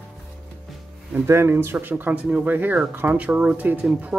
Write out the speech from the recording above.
And then instruction continue over here, contra rotating